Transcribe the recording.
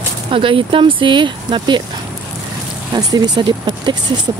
Agak hitam sih, tapi masih bisa dipetik sih.